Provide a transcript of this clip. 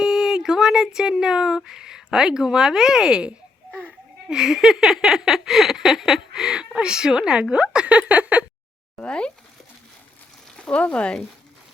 ঘুমানোর জন্য। ওই ঘুমাবে? শোনা গো। ভাই, ও ভাই।